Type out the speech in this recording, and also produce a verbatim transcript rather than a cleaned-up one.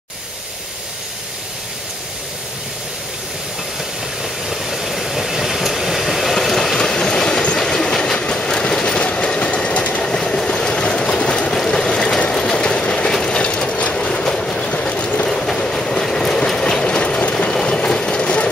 (no speech)